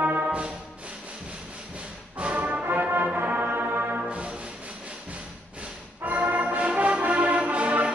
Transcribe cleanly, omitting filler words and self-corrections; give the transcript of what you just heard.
(no speech)